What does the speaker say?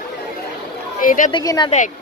এটা দেখি না দেখ।